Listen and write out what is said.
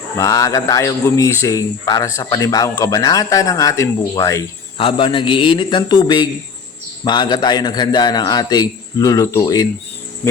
Maaga tayong gumising para sa panibagong kabanata ng ating buhay. Habang nagiinit ng tubig, maaga tayo naghanda ng ating lulutuin.